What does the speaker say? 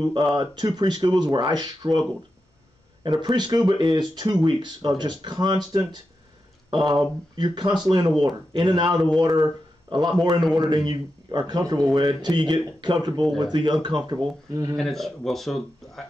Two pre-scubas where I struggled. And a pre-scuba is 2 weeks of just constant, you're constantly in the water, in and out of the water, a lot more in the water than you are comfortable with till you get comfortable with the uncomfortable. And it's, well, so.